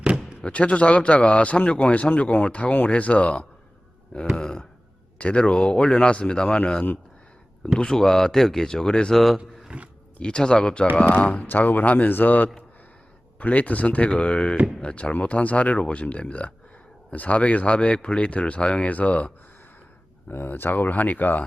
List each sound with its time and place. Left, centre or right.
0.4 s speech: left
9.1 s a man's voice: centre
9.6 s roaring cats: right
10.2 s speech: centre
11.4 s speech: left
20.2 s speech: left